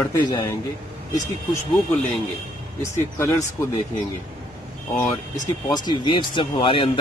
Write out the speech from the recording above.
बढ़ते जाएंगे, इसकी खुशबू को लेंगे, इसके कलर्स को देखेंगे और इसकी पॉजिटिव वेव्स जब हमारे अंदर।